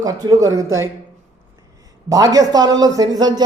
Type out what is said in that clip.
ఖర్చులు కలుగుతాయి. భాగ్యస్థానంలో శని సంచారం.